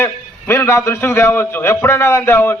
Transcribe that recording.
మీరు నా దృష్టికి తేవచ్చు, ఎప్పుడైనా కానీ తేవచ్చు.